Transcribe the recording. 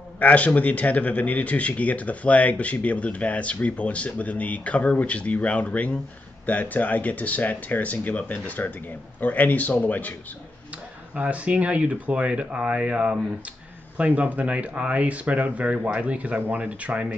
Ashlyn with the intent of if I needed to, she could get to the flag, but she'd be able to advance repo and sit within the cover, which is the round ring that I get to set Harrison Gibbup in to start the game, or any solo I choose. Seeing how you deployed, I playing Bump of the Night, I spread out very widely because I wanted to try and make